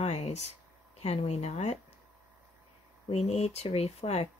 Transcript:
Eyes, can we not? We need to reflect.